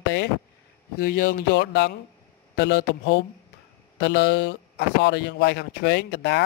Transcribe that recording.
ទេគឺយើងយល់ដឹងទៅលើទំហំទៅលើអក្សរដែលយើងវាយខាងឆ្វេងកណ្ដាល។